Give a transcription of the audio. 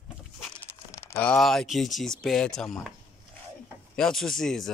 Hayi, KG is better, man. Yathusisa.